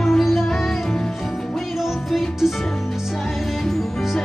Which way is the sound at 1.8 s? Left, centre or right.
Centre.